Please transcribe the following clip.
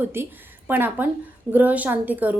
होती, पण आपण ग्रहशांती करू.